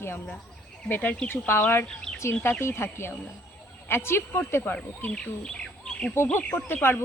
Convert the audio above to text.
আমরা বেটার কিছু পাওয়ার চিন্তাতেই থাকি। আমরা অ্যাচিভ করতে পারবো, কিন্তু উপভোগ করতে পারবো।